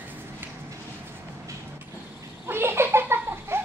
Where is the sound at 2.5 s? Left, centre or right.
Right.